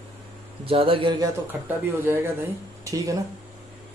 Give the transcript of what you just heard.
ज़्यादा गिर गया तो खट्टा भी हो जाएगा दही, ठीक है ना।